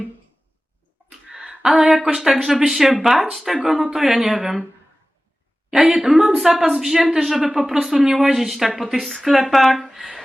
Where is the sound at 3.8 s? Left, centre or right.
Centre.